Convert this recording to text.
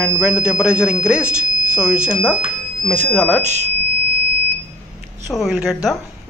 And when the temperature increased, so it's in the message alert. So we'll get the